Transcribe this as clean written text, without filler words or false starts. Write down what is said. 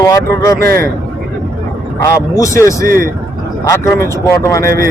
వాటర్ని మూసేసి ఆక్రమించుకోవటం అనేవి.